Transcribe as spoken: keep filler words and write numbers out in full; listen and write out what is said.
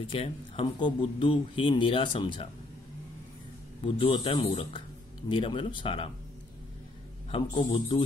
क्या है, हमको बुद्धू ही निरा समझा। बुद्धू होता है मूर्ख, निरा मतलब सारा। हमको बुद्धू।